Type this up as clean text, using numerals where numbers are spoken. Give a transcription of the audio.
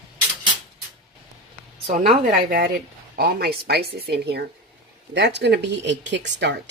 So now that I've added all my spices in here, that's going to be a kickstart.